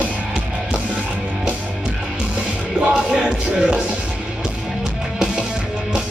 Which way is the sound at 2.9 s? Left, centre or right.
Centre.